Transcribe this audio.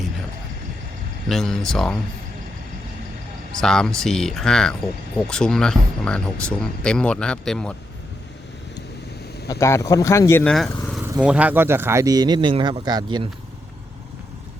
นี่นะครับ หนึ่งสอง สามสี่ห้าหกหกซุ้มนะ ประมาณหกซุ้ม เต็มหมดนะครับ เต็มหมด อากาศค่อนข้างเย็นนะฮะหมูกระทะก็จะขายดีนิดนึงนะครับ อากาศเย็น